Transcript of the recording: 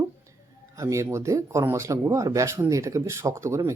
আমি এর মধ্যে গরম মশলা গুঁড়ো আর বেসন দিয়ে এটাকে বেশ শক্ত করে মেখে।